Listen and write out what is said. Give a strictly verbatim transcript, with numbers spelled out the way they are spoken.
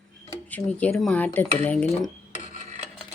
പക്ഷെ മിക്കവരും മാറ്റത്തില്ല എങ്കിലും.